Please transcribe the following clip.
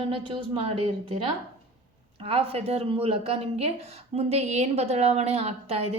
Choose ಮಾಡಿರ್ತೀರ, ಆ feather ಮೂಲಕ ನಿಮಗೆ ಮುಂದೆ ಏನು ಬದಲಾವಣೆ ಆಗ್ತಾ ಇದೆ.